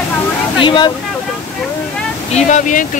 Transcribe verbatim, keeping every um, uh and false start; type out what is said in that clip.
Iba, iba bien.